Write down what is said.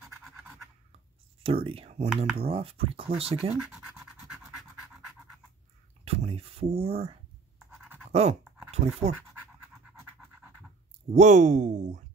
30. One number off, pretty close again. 24. Oh, 24. Whoa!